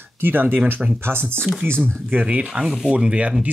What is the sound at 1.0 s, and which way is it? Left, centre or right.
Speech, right.